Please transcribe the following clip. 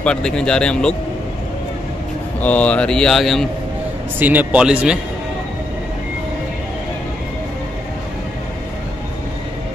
Part देखने जा रहे हैं हम लोग। और ये आ गए हम सिनेपोलिस में।